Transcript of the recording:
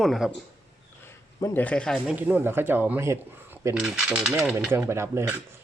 นะครับ มันจะคล้ายๆแมงกินูนแล้วเขาจะเอามาเฮ็ดเป็นตัวแมงเป็นเครื่องประดับเลยครับ